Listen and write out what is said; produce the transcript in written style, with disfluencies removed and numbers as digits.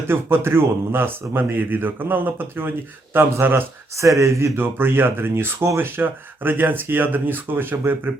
В Patreon. В мене є відеоканал на Патреоні. Там зараз серія відео про ядерні сховища, радянські ядерні сховища боєприпасів.